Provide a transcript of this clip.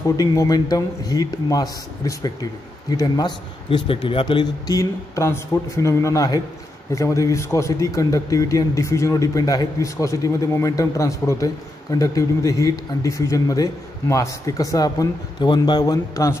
Transporting momentum, heat, mass respectively, heat and mass respectively. आपल्याला इथं तीन ट्रान्सपोर्ट phenomenon आहेत. त्याच्यामध्ये विस्कॉसिटी, कंडक्टिव्हिटी आणि डिफ्युजनवर डिपेंड आहेत. विस्कॉसिटीमध्ये मोमेंटम ट्रान्सपोर्ट होते, कंडक्टिव्हिटीमध्ये हीट आणि डिफ्युजनमध्ये मास. ते कसं आपण ते one by one.